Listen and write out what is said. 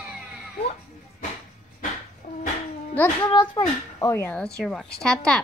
What? That's my. Oh yeah, that's your box. Tap tap.